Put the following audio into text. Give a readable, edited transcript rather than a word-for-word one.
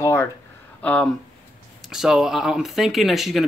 Hard. So I'm thinking that she's going to